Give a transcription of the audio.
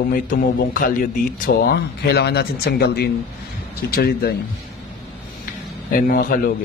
May tumubong kalyo dito. Kailangan natin tanggalin. So, Chariday. Ayun mga kalugit.